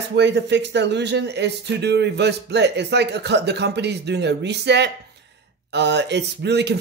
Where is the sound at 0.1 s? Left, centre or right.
Right.